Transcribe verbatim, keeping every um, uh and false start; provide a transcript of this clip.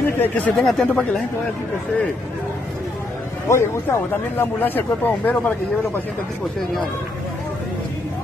Que, que se estén atentos para que la gente vaya al tipo C. Oye, Gustavo, también la ambulancia del cuerpo de bomberos para que lleve a los pacientes al tipo C, ñaño.